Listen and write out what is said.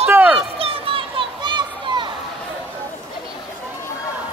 Faster, Michael, faster!